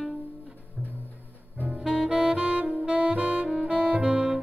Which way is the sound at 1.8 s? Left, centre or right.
Centre.